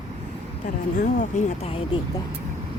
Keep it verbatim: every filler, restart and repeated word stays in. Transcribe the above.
Tara na, walking na tayo dito.